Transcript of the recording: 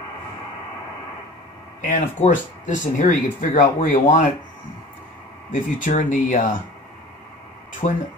And of course, this in here, you can figure out where you want it. If you turn the twin